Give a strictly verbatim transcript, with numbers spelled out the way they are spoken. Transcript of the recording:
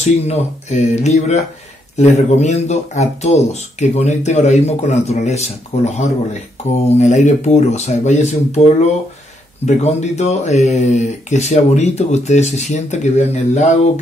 Signos eh, Libra, les recomiendo a todos que conecten ahora mismo con la naturaleza, con los árboles, con el aire puro. O sea, váyanse a un pueblo recóndito, eh, que sea bonito, que ustedes se sientan, que vean el lago.